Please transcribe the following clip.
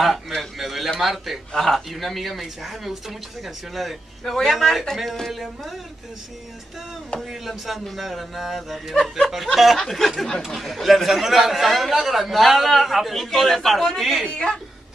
Me duele amarte. Ajá. Y una amiga me dice, ay, me gusta mucho esa canción, la de Me voy a amarte. Me duele amarte así hasta morir lanzando una granada, viéndote partir. Lanzando una Lanzando una granada. Nada a punto de ¿Qué se supone que partir. diga?